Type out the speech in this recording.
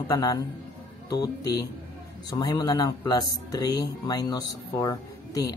Tanan 2t. So mahimo na ng plus 3 minus 4t.